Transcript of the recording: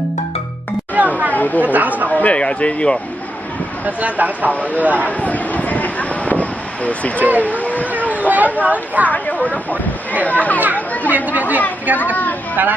都好咩嚟㗎？姐呢個？它身上長草了，是吧？係個雪醬。這邊這邊這邊，你看這個，打啦。